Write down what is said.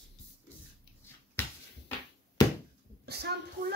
სამ.